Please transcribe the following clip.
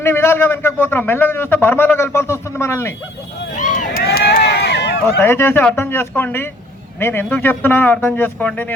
అన్ని విధాలుగా వెనకకు పోతున్నాం. మెల్లగా చూస్తే బర్మాలో కలపాల్సి వస్తుంది మనల్ని. దయచేసి అర్థం చేసుకోండి, నేను ఎందుకు చెప్తున్నానో అర్థం చేసుకోండి.